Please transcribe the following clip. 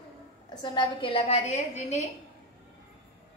सोना भी केला खा रही है। जीनी।